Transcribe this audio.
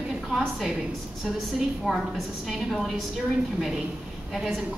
Cost savings, so the city formed a sustainability steering committee that has included